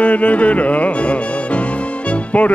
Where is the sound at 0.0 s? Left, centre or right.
Left.